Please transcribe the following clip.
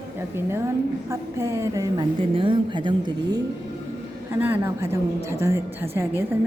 여기는 화폐를 만드는 과정들이 하나하나 과정 자세하게 설명.